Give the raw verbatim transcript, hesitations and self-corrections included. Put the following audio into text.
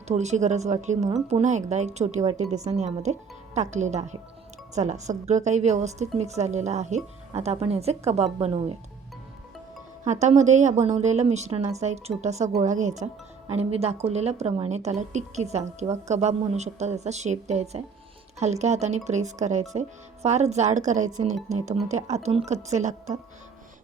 थोडीशी गरज वाटली म्हणून पुन्हा एकदा एक छोटी वाटी बेसन यामध्ये टाकलेलं आहे. चला, सगळं काही व्यवस्थित मिक्स झालेलं आहे. आता आपण याचे कबाब बनवूयात. हातामध्ये या बनवलेल्या मिश्रणाचा एक छोटासा गोळा घ्यायचा आणि मी दाखवलेल्याप्रमाणे त्याला टिक्कीचा किंवा कबाब म्हणू शकता त्याचा शेप द्यायचा आहे. हलक्या हाताने प्रेस करायचे, फार जाड करायचे नाहीत, नाही तर मग ते आतून कच्चे लागतात.